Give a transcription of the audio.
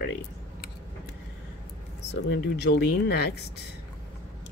Ready. So I'm going to do Jolene next.